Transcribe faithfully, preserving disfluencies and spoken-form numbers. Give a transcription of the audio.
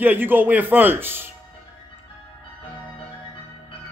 Yeah, you go in first.